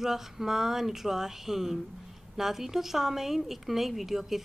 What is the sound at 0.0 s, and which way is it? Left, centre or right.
Speech, centre.